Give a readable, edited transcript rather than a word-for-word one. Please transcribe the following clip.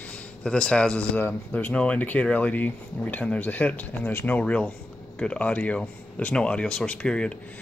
that this has is there's no indicator LED every time there's a hit, and there's no real good audio. There's no audio source, period.